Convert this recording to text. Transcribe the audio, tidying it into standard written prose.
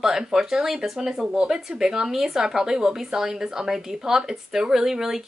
But unfortunately, this one is a little bit too big on me, so I probably will be selling this on my Depop. It's still really, really